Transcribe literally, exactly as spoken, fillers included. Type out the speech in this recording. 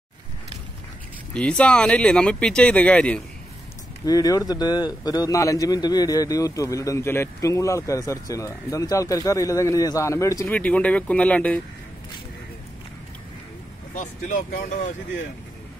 ഈ സാധനം ഇല്ലേ, നമ്മ ഇപ്പൊ ചെയ്ത കാര്യം വീഡിയോ എടുത്തിട്ട് ഒരു നാലഞ്ച് മിനിറ്റ് വീഡിയോ ആയിട്ട് യൂട്യൂബിൽ ഇടുന്ന വെച്ചാൽ ഏറ്റവും കൂടുതൽ ആൾക്കാർ സെർച്ച് ചെയ്യുന്നതാണ്. എന്താണെന്ന് വെച്ചാൽ ആൾക്കാർക്ക് അറിയില്ല ഇതെങ്ങനെ ചെയ്യാം. സാധനം മേടിച്ചിട്ട് വീട്ടിൽ കൊണ്ടുപോയി വെക്കുന്നല്ലാണ്ട്. ഫസ്റ്റ് ലോക്കാവേണ്ടതാ ശരിയാ.